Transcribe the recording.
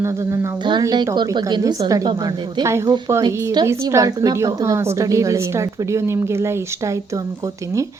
ಅನ್ನೋದನ್ನು ನಾವು ಥಾರ್ನ್ಡೈಕ್ ಅವ್ರ ಬಗ್ಗೆನೂ ಸ್ವಲ್ಪ ಬಂದೈತಿ. I hope ಈ Next, ಈ ವರ್ತನಾ restart video, ಪಂಥದ ಸ್ಟಡಿ ಕೊಡುಗೆಗಳೇನು? ರೀಸ್ಟಾರ್ಟ್ ವಿಡಿಯೋ ನಿಮಗೆಲ್ಲ ಇಷ್ಟ ಆಯಿತು ಅನ್ಕೋತೀನಿ.